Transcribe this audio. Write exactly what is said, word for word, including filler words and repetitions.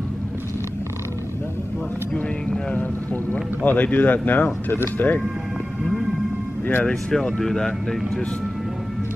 That was during uh, the Cold War. Oh, they do that now to this day. Mm. Yeah, they still do that. They just.